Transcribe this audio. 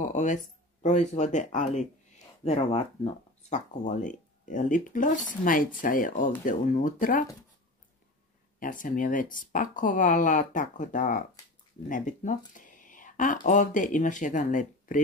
Ove proizvode, ali verovatno svako voli lip gloss. Majica je ovde unutra. Ja sam je već spakovala, tako da nebitno. A ovde imaš jedan lep.